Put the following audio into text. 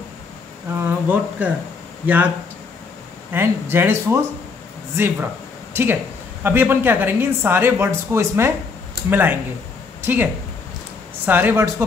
what का yacht and Z is for zebra. ठीक है, अभी अपन क्या करेंगे, इन सारे वर्ड्स को इसमें मिलाएंगे। ठीक है, सारे वर्ड्स को।